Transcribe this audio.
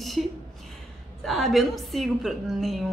Sabe, eu não sigo nenhum.